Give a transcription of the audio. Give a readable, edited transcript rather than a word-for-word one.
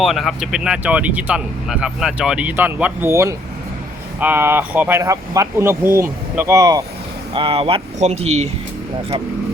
นะครับจะเป็นหน้าจอดิจิตอลนะครับ หน้าจอดิจิตอลวัดโวลต์ ขออภัยนะครับ วัดอุณหภูมิ แล้วก็ วัดความถี่นะครับ